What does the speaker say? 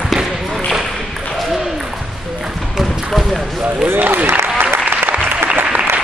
Oui.